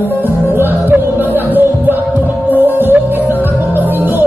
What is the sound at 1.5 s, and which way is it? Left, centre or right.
Music, right.